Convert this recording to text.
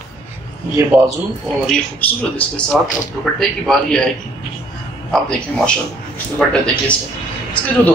ये बाजू और ये खूबसूरत इसके साथ। अब दुपट्टे की बारी आएगी, आप देखें माशाअल्लाह दुपट्टा देखिए इसका जो।